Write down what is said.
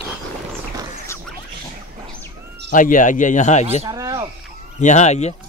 आइए आइए, यहाँ आइए, यहाँ आइए।